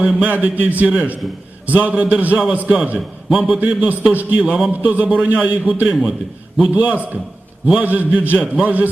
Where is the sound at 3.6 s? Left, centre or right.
Right.